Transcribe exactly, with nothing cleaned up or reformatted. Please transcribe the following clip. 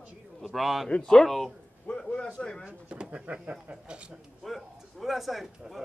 LeBron, Insert. Auto. What, what did I say, man? What, what did I say? What,